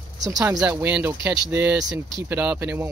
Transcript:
Sometimes that wind will catch this and keep it up and it won't